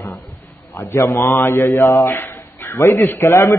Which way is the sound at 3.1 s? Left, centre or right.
Left.